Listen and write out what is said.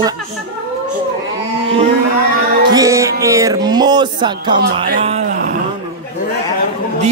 Qué hermosa camarada.